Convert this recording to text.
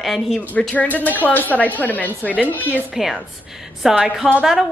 And he returned in the clothes that I put him in, so he didn't pee his pants. So I call that a